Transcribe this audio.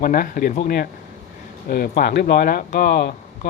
มันนะเหรียญพวกเนี้ย เออฝากเรียบร้อยแล้วก็